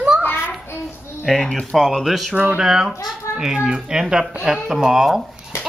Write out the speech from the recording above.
And you follow this road out and you end up at the mall.